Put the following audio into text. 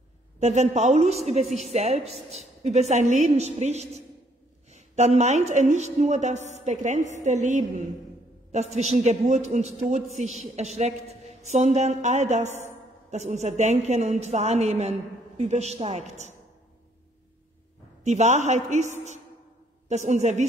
Denn wenn Paulus über sich selbst, über sein Leben spricht, dann meint er nicht nur das begrenzte Leben, das zwischen Geburt und Tod sich erstreckt, sondern all das, das unser Denken und Wahrnehmen übersteigt. Die Wahrheit ist, dass unser